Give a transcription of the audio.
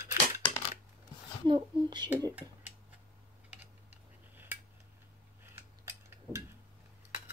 Nålen sit.